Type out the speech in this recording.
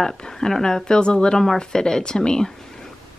I don't know, it feels a little more fitted to me.